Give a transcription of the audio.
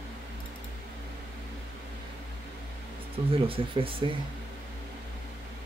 Estos de los FC.